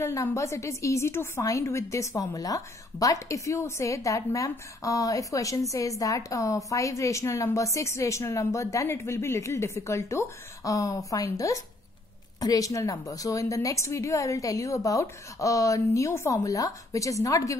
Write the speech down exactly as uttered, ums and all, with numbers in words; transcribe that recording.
Numbers, it is easy to find with this formula. But if you say that ma'am, uh, if question says that uh, five rational number, six rational number, then it will be little difficult to uh, find the rational number. So in the next video I will tell you about a new formula which is not given.